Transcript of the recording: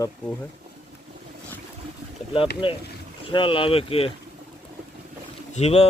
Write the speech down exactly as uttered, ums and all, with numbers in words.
આપવું છે, એટલે આપને ખ્યાલ આવે કે જીવા.